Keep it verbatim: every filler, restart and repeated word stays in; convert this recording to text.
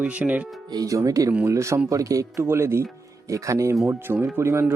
পজিশনের। এই জমিটির মূল্য সম্পর্কে একটু বলে দিই। এখানে মোট জমির পরিমাণ।